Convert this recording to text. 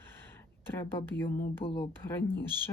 Треба б йому було б раніше.